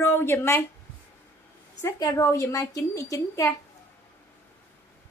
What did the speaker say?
Giùm Mai. Set caro giùm Mai 99k.